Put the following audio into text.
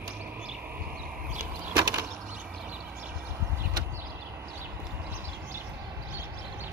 (no speech)